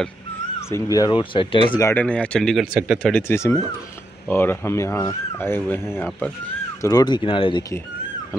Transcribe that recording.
Singh Vihar road side terrace garden है यहाँ Chandigarh sector 33 में, और हम यहाँ आए हुए हैं। यहाँ पर तो रोड के किनारे देखिए, है।